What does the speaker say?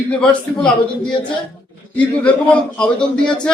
Irreversible আবেদন দিয়েছে, ইররিভোকেবল আবেদন দিয়েছে।